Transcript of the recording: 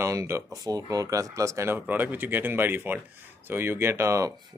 Around 4 crore plus kind of a product which you get in by default. So you get a